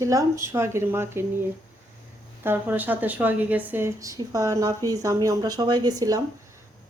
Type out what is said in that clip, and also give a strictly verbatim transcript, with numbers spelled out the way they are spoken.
ছিলাম সোহাগীর মাকে নিয়ে, তারপরে সাথে সোহাগী গেছে, শিফা, নাফিজ, আমি, আমরা সবাই গেছিলাম।